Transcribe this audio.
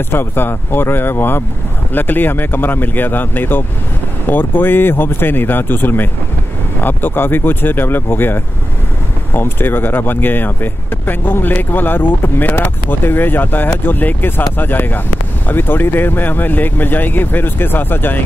Guest house था और वहाँ लकली हमें कमरा मिल गया था, नहीं तो और कोई होम स्टे नहीं था चुशूल में। अब तो काफ़ी कुछ डेवलप हो गया है, होम स्टे वगैरह बन गए हैं यहाँ पे। पेंगोंग लेक वाला रूट मेरा होते हुए जाता है, जो लेक के साथ साथ जाएगा। अभी थोड़ी देर में हमें लेक मिल जाएगी, फिर उसके साथ साथ जाएंगे।